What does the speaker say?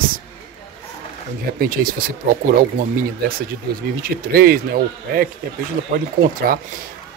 Então, de repente aí, se você procurar alguma Mini dessa de 2023, né, ou PEC, de repente ainda pode encontrar.